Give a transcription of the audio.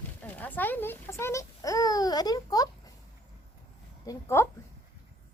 เออเอาใส่นี่เอาใส่นี่เออเอาดินกบ ดินกบ